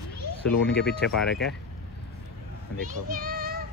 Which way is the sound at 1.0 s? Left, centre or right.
Centre.